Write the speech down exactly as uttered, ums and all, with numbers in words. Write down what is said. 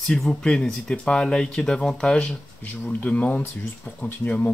S'il vous plaît, n'hésitez pas à liker davantage, je vous le demande, c'est juste pour continuer à m'encourager.